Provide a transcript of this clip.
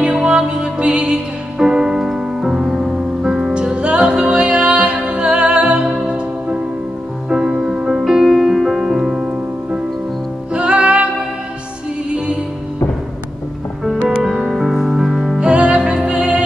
You want me to be, God, to love the way I am loved. I receive everything.